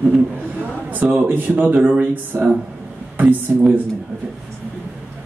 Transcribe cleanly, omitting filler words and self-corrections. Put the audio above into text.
So if you know the lyrics, please sing with me. Okay.